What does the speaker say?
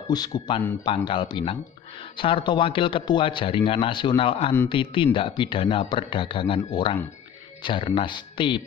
Keuskupan Pangkal Pinang, sarta Wakil Ketua Jaringan Nasional Anti Tindak Pidana Perdagangan Orang, Jarnas.